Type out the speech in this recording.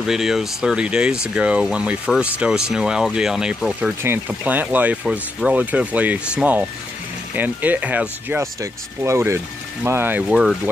Videos 30 days ago when we first dosed Nualgi on April 13th, the plant life was relatively small, and it has just exploded. My word,